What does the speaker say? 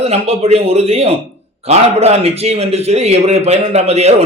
நம்பப்படும் உறுதியும் காணப்படாத நிச்சயம் என்று சொல்லி எபிரேயர் 12ஆம் அதிகாரம்.